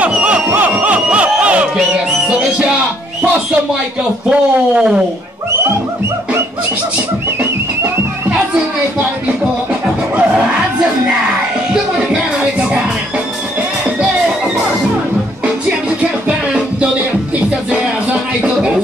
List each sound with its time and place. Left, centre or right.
0.1 s a sound: centre
0.5 s music: right
4.3 s speech: centre
11.7 s music: centre
16.3 s music: centre